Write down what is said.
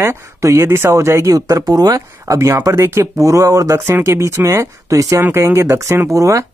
तो ये दिशा हो जाएगी उत्तर पूर्व। अब यहाँ पर देखिए पूर्व और दक्षिण के बीच में है तो इसे हम कहेंगे दक्षिण पूर्व।